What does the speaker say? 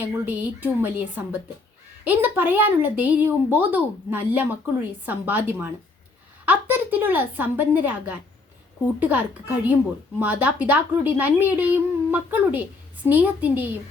ഞങ്ങളുടെ ഏറ്റവും വലിയ സമ്പത്ത് എന്ന് പറയാനുള്ള ധൈര്യവും ബോധവും നല്ല മക്കളുടെ സമ്പാദ്യമാണ്. അത്തരത്തിലുള്ള സമ്പന്നരാകാൻ കൂട്ടുകാർക്ക് കഴിയുമ്പോൾ മാതാപിതാക്കളുടെ നന്മയുടെയും മക്കളുടെ സ്നേഹത്തിന്റെയും.